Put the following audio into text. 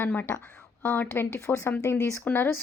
అనమాట. 24 సంథింగ్ తీసుకున్నారు.